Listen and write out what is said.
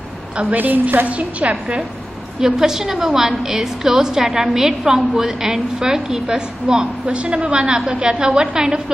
A very interesting chapter. Your question number 1 is clothes that are made from wool and fur keep us warm. Question number 1 आपका क्या था? What kind of